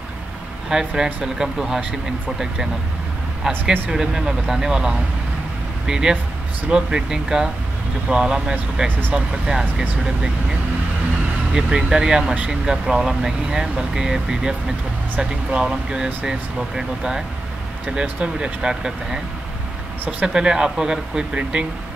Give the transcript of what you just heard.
Hi friends, welcome to Hashim Infotech channel. आज के इस वीडियो में मैं बताने वाला हूँ PDF slow printing का जो प्रॉब्लम है इसको कैसे सॉल्व करते हैं। आज के इस वीडियो में देखेंगे। ये प्रिंटर या मशीन का प्रॉब्लम नहीं है, बल्कि ये PDF में थोड़ी सेटिंग प्रॉब्लम की वजह से स्लो प्रिंट होता है। चलिए दोस्तों, वीडियो स्टार्ट करते हैं। सबसे पहले आपको अगर कोई प्रिंटिंग